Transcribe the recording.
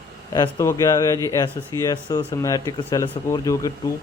اس توں اگے آ گیا جی SCS، somatic cell score, جو کہ 2۔